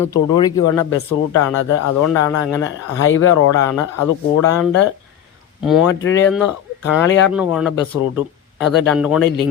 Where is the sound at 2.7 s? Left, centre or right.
Left.